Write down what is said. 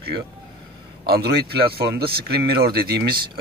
Çıkıyor. Android platformunda Screen Mirror dediğimiz